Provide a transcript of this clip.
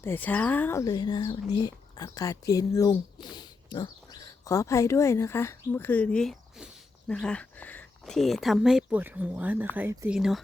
แต่เช้าเลยนะ วันนี้อากาศเย็นลง เนาะ ขออภัยด้วยนะคะ เมื่อคืนนี้ นะคะ ที่ทำให้ปวดหัวนะคะ FC เนาะ